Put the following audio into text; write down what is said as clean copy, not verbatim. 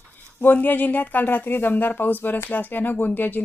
गोंदिया जिल्ह्यात काल रात्री दमदार पाऊस बरसला असल्यानं गोंदिया जिल्ह्यात.